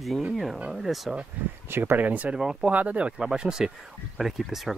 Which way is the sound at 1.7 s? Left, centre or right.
Right.